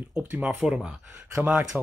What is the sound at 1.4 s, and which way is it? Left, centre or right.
Speech, right.